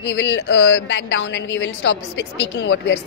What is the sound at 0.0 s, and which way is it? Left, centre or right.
A woman's voice, left.